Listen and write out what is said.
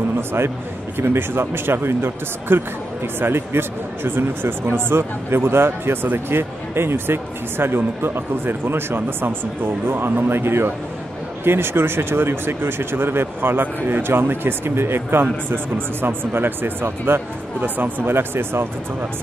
Yoğunluğuna sahip 2560 x 1440 piksellik bir çözünürlük söz konusu ve bu da piyasadaki en yüksek piksel yoğunluklu akıllı telefonun şu anda Samsung'da olduğu anlamına geliyor. Geniş görüş açıları, yüksek görüş açıları ve parlak, canlı, keskin bir ekran söz konusu Samsung Galaxy S6'da. Bu da Samsung Galaxy S6